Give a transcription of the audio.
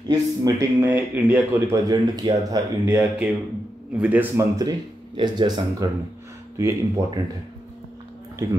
इस मीटिंग में इंडिया को रिप्रेजेंट किया था इंडिया के विदेश मंत्री एस जयशंकर ने, तो ये इम्पोर्टेंट है, ठीक।